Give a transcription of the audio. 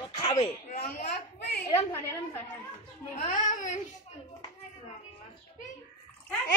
খাবে। এরম ধর, এরম ধর, হ্যাঁ।